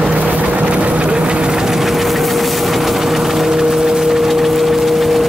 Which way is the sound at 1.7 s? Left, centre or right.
Centre.